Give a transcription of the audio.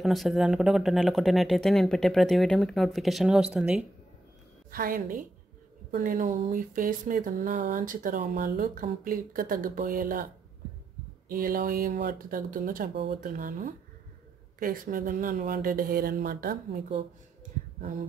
వస్తుంది. దాన్ని కూడా కొట్టినట్లయితే నేను పెట్టే ప్రతి వీడియో మీకు నోటిఫికేషన్గా వస్తుంది. హాయ్ అండి, ఇప్పుడు నేను మీ ఫేస్ మీద ఉన్న అవాంఛిత రోమాలు కంప్లీట్గా తగ్గిపోయేలా ఎలా ఏం వాడితే తగ్గుతుందో చెప్పబోతున్నాను. ఫేస్ మీద ఉన్న అన్వాంటెడ్ హెయిర్ అనమాట. మీకు.